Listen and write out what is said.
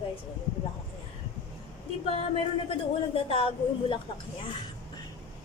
Guys, oh, yung bulaklak niya. Di ba, meron na pa doon nagtatago yung bulaklak niya.